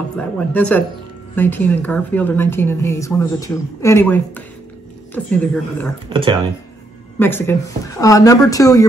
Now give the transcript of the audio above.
That one. That's at 19 in Garfield or 19 in Hayes, one of the two. Anyway, that's neither here nor there. Italian. Mexican. Number two, your